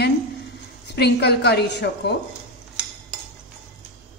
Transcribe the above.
Sprinkle કરી શકો.